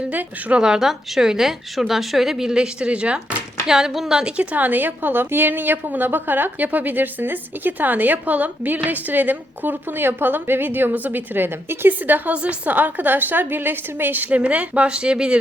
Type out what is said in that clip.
Şuralardan şöyle, şuradan şöyle birleştireceğim. Yani bundan iki tane yapalım. Diğerinin yapımına bakarak yapabilirsiniz. İki tane yapalım, birleştirelim, kurpunu yapalım ve videomuzu bitirelim. İkisi de hazırsa arkadaşlar birleştirme işlemine başlayabiliriz.